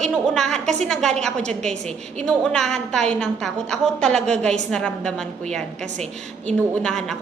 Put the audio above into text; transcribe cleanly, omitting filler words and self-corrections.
Inuunahan, kasi nanggaling ako dyan guys eh, inuunahan tayo ng takot. Ako talaga guys, naramdaman ko yan kasi inuunahan ako.